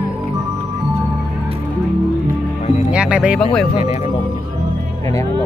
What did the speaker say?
Nhạc này bị bản quyền phải không?